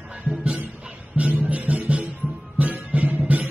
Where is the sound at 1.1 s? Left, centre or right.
Right.